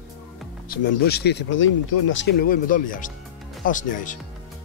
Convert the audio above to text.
Se me mbrojt shteti prodhimin tonë, na s'kem nevojë me dalë jashtë. Asnjë hiç.